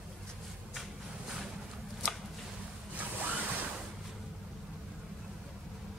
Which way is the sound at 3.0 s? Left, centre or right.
Right.